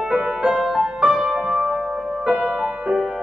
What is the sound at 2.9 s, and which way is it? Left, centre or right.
Music, centre.